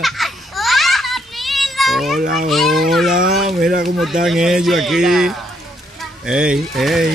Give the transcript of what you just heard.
Hola, hola, mira cómo están ellos aquí. Ey, ey.